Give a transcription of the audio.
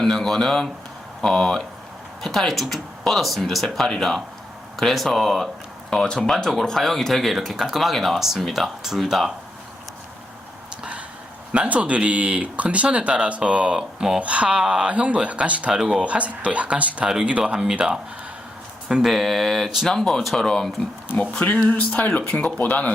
있는 거는 petal이 쭉쭉 뻗었습니다. sepal이랑. 그래서 전반적으로 화형이 되게 이렇게 깔끔하게 나왔습니다. 둘 다. 난초들이 컨디션에 따라서 뭐 화형도 약간씩 다르고 화색도 약간씩 다르기도 합니다. 근데 지난번처럼 뭐 프릴 스타일로 핀 것보다는